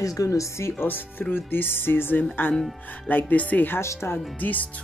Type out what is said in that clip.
Is going to see us through this season, and like they say, hashtag this.